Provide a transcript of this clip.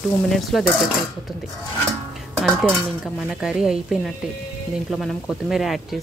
2 మినిట్స్లో దగ్గరికి అయిపోతుంది. అంతే అండి, ఇంకా మన కర్రీ అయిపోయినట్టే. దీంట్లో మనం కొత్తిమీర యాడ్ చేసి.